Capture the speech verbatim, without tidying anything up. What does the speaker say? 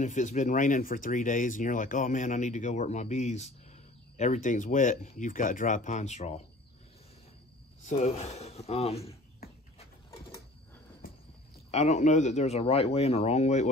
If it's been raining for three days and you're like, oh man, I need to go work my bees, everything's wet, you've got dry pine straw. So, um, I don't know that there's a right way and a wrong way.